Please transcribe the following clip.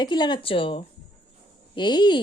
কি লাগাচ্ছ? এই।